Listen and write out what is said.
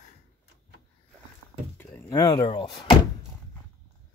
Okay, now they're off.